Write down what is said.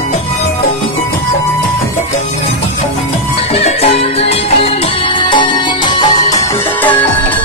(no speech)